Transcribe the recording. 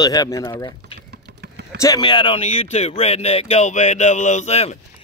Really have been all right. Check me out on the YouTube, Redneck Goldman 007.